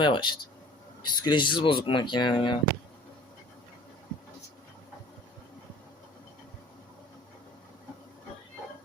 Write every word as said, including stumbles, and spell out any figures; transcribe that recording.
Başladı. Psikolojisi bozuk makinenin ya.